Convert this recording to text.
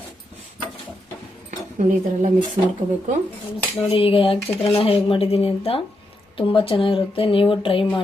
ನೋಡಿ, ಈ ಥರ ಎಲ್ಲ ಮಿಕ್ಸ್ ಮಾಡ್ಕೋಬೇಕು. ನೋಡಿ, ಈಗ ಯಾಕೆ ಚಿತ್ರಾನ್ನ ಹೇಗೆ ಮಾಡಿದ್ದೀನಿ ಅಂತ. ತುಂಬ ಚೆನ್ನಾಗಿರುತ್ತೆ, ನೀವು ಟ್ರೈ ಮಾಡಿ.